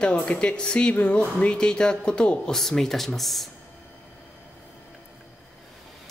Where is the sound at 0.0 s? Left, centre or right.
Centre.